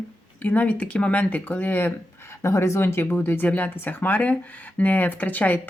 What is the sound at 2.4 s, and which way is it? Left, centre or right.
Speech, left.